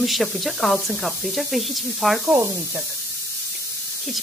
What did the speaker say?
Gümüş yapacak, altın kaplayacak ve hiçbir farkı olmayacak. Hiç.